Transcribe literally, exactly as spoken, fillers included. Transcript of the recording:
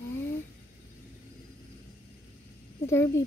Derby.